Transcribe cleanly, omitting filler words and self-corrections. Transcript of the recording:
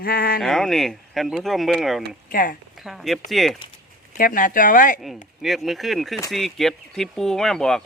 551 เอานี่ท่านผู้ชมเบิ่งเอา ค่ะ ค่ะ FC แคปหน้าจอไว้ เรียกมือขึ้นคือ47ที่ปูมาบอก